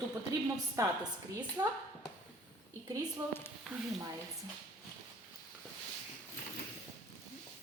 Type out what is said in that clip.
То потрібно встати з крісла, і крісло піднімається.